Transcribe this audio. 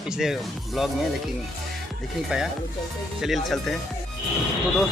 पिछले ब्लॉग में, लेकिन दिख नहीं पाया। चलिए चलते हैं। तो दोस्तों।